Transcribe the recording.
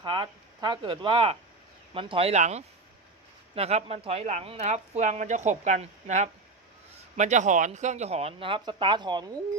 คลัตช์ถ้าเกิดว่า มันถอยหลัง นะครับ มันถอยหลังนะครับ เฟืองมันจะขบกันนะครับ มันจะหอนเครื่องจะหอนนะครับ สตาร์ทหอนวู